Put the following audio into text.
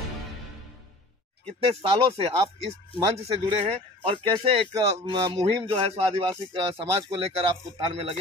कितने सालों से आप इस मंच से जुड़े हैं और कैसे एक मुहिम जो है सो आदिवासी समाज को लेकर आप उत्थान में लगे?